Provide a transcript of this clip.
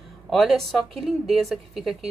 Olha só que lindeza que fica aqui,